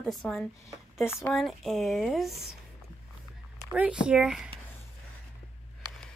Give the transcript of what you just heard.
This one is right here.